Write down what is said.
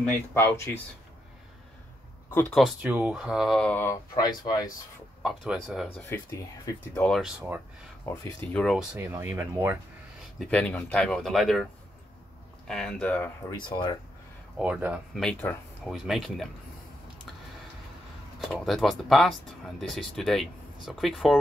Made pouches could cost you price-wise up to as $50 or 50 euros, you know, even more, depending on type of the leather and the reseller or the maker who is making them. So that was the past, and this is today. So quick forward.